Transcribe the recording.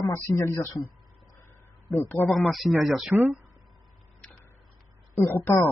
Ma signalisation. Bon, pour avoir ma signalisation, on repart.